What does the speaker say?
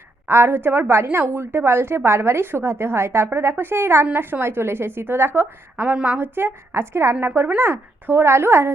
আর হচ্ছে আমার বাড়ি না উল্টে পাল্টে বারবারই শুকাতে হয়। তারপরে দেখো সেই রান্নার সময় চলে এসেছি। তো দেখো আমার মা হচ্ছে আজকে রান্না করবে না থোর আলু আর।